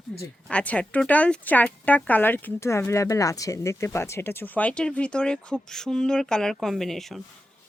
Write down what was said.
জি। আচ্ছা, টোটাল চারটা কালার কিন্তু অ্যাভেলেবেল আছে, দেখতে পাচ্ছি। এটা হচ্ছে হোয়াইটের ভিতরে খুব সুন্দর কালার কম্বিনেশন।